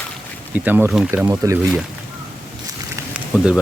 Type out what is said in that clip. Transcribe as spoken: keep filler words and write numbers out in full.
পিতা মরহুম কেরামত আলী ভুইয়া। ওদের।